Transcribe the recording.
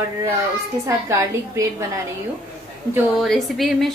और उसके साथ गार्लिक ब्रेड बना रही हूँ। जो रेसिपी मैं।